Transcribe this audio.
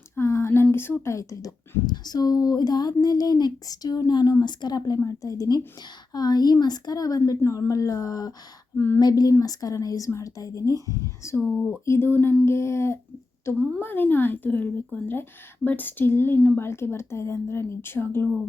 ನನಗೆ ಸೂಟ್ ಆಯಿತು ಇದು. ಸೊ ಇದಾದಮೇಲೆ ನೆಕ್ಸ್ಟು ನಾನು ಮಸ್ಕರ ಅಪ್ಲೈ ಮಾಡ್ತಾಯಿದ್ದೀನಿ. ಈ ಮಸ್ಕರ ಬಂದುಬಿಟ್ಟು ನಾರ್ಮಲ್ ಮೇಬೆಲಿನ್ ಮಸ್ಕರನ ಯೂಸ್ ಮಾಡ್ತಾಯಿದ್ದೀನಿ. ಸೊ ಇದು ನನಗೆ ತುಂಬ ದಿನ ಆಯಿತು ಹೇಳಬೇಕು ಅಂದರೆ, ಬಟ್ ಸ್ಟಿಲ್ ಇನ್ನೂ ಬಾಳಿಕೆ ಬರ್ತಾಯಿದೆ ಅಂದರೆ ನಿಜವಾಗ್ಲೂ.